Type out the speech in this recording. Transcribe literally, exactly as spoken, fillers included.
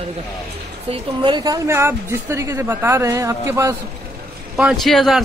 सही। तो मेरे ख्याल में आप जिस तरीके से बता रहे हैं, आपके पास पाँच छः हजार।